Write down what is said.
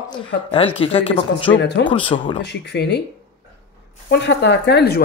على الكيكه كما راكم تشوفوا بكل سهولة. باش يكفيني، ونحطها هكا على الجوانب.